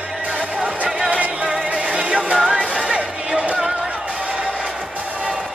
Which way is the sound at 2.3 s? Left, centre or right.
Centre.